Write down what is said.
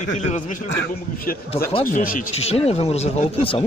Chwili rozmyślił, to by mógł się Dokładnie. zakrztusić. Ciśnienie mu rozerwało płuca.